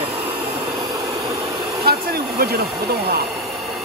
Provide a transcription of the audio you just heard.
它这里5个角的浮动哈。